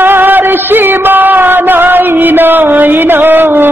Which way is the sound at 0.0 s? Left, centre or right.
Right.